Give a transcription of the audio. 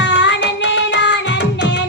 நானே நானே.